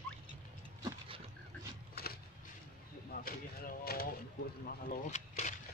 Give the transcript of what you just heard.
Hello, hello.